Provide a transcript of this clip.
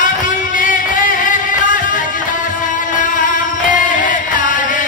सजदा सलाम कहता है।